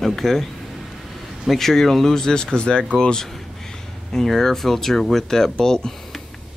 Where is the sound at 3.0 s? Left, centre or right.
Centre.